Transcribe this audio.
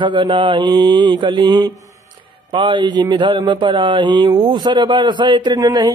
खग नाही कलिहि पाई जिमि धर्म पराही। ऊसर बरसै तृण नहीं।